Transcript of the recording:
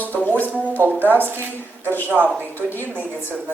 98-му Полтавський державний, тоді, нині це.